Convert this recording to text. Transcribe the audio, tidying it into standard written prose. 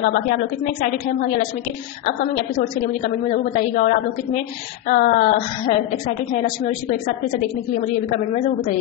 बाकी आप लोग कितने एक्साइटेड हैं भाग्य लक्ष्मी के अपकमिंग एपिसोड्स के लिए, मुझे कमेंट में ज़रूर बताइएगा। और आप लोग कितने एक्साइटेड हैं लक्ष्मी और ऋषि को एक साथ फिर से देखने के लिए, मुझे ये भी कमेंट में ज़रूर बताइएगा।